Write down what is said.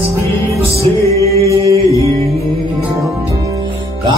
Keep saying.